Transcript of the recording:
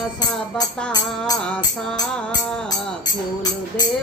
सा बतासा, खोल दे।